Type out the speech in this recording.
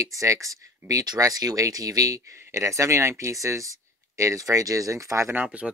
6 Beach Rescue ATV. It has 79 pieces. It is for ages, I think, 5 and up is what.